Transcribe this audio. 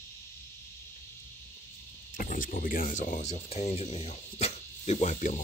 Everyone's probably going, oh, he's off tangent now. It won't be a long.